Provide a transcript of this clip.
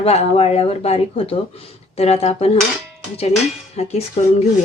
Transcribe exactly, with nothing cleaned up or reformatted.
बा वाळल्यावर बारीक होतो. तर आता आपण हा ह्याच्याने हा किस करून घेऊया.